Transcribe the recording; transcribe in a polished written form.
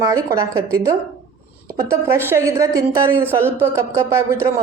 ಮಾಡಿ ಕೊಡಾಕತ್ತಿದ್ದು. ಮತ್ತು ಫ್ರೆಶ್ ಆಗಿದ್ರೆ ತಿಂತಾರೆ ಇವ್ರು, ಸ್ವಲ್ಪ ಕಪ್ ಕಪ್ ಆಗಿಬಿಟ್ರೆ.